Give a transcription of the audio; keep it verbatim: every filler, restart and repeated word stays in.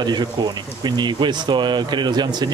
Di Cecconi. Quindi questo eh, credo sia un segnale.